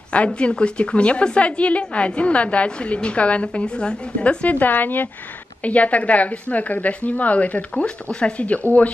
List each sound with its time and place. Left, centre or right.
0.1 s a woman's voice: left
4.6 s speech: left
5.6 s a woman's voice: left
7.7 s a woman's voice: centre